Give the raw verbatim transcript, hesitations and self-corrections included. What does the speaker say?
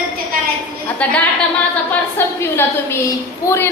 आता डाटा माझा पार संपवला तुम्ही पुरी.